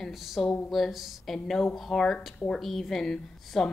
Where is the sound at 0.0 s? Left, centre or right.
Centre.